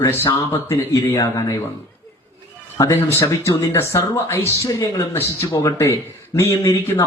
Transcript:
ശാപത്തിന് ഇരയാകാനായി വന്നു. അദ്ദേഹം ശപിച്ചു, നിന്റെ സർവ്വ ഐശ്വര്യങ്ങളും നശിച്ചു പോകട്ടെ, നീ ഇന്നിരിക്കുന്ന